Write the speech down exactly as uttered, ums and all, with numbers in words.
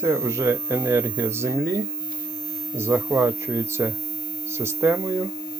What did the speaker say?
Це вже енергія Землі захвачується системою.